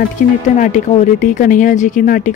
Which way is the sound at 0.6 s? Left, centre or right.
Left.